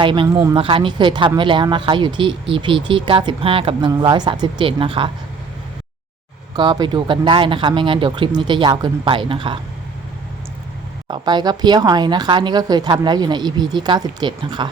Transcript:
แมงมุมนะคะ นี่เคยทำไว้แล้วนะคะ อยู่ที่ EP ที่ 95 กับ 137 นะคะ ก็ไปดูกันได้นะคะ ไม่งั้นเดี๋ยวคลิปนี้จะยาวเกินไปนะคะ ต่อไปก็เพี้ยหอยนะคะ นี่ก็เคยทำแล้วอยู่ใน EP ที่ 97 นะคะ